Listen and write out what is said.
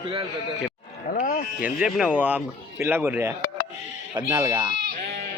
ఎంత చెప్పినావు పిల్ల గొర్రె? 14?